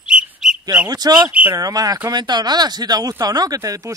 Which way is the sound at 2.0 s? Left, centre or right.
Right.